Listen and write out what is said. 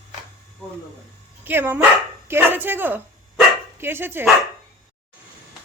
কে মামা, কে এসেছে গো? কে এসেছে?